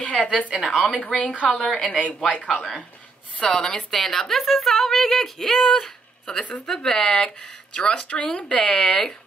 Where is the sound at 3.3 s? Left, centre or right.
Left.